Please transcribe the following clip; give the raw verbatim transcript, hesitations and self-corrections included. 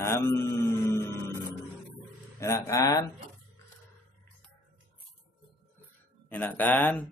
Hmm. Enak kan? Enak kan?